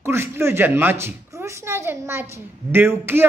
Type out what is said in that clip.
Krishna जन्माची. Krishna जन्माची. Devaki.